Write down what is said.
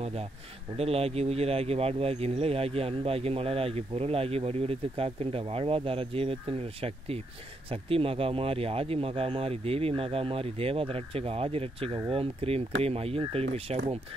மாதா. உடலாகி உயிராகி வாழ்வாகி நிலையாகி அன்பாகி மலராகி பொருளாகி வடிவெடுத்து காக்கின்ற வாழ்வாதார ஜீவத்தின் சக்தி சக்தி மகாமாரி ஆதி மகாமாரி தேவி மகாமாரி தேவ ரட்சக ஆதி ரட்சக. ஓம் கிரீம் கிரீம் ஐயும் கிளிமி ஷவோம்.